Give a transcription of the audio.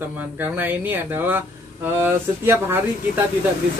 Teman, karena ini adalah setiap hari kita tidak bisa.